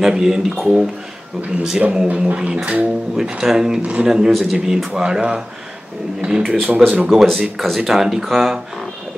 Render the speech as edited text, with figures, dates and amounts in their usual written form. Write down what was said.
Byendiko nzira mu bintu ebitalina nnyo nze gye bintwala, ebintu ensonga zino gwe kazitandika.